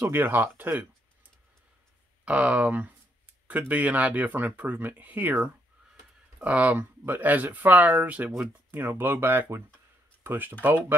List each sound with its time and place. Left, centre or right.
0.0 s speech: right
2.2 s speech: right
8.7 s speech: right